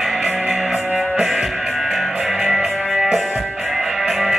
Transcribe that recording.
(no speech)